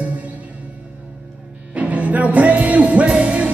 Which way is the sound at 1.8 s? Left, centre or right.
Right.